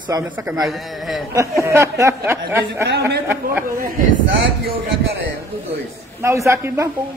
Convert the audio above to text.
Não é sacanagem, né? Às vezes o cara aumenta um pouco, né? Isaac ou Jacaré, um dos dois. Não, o Isaac não,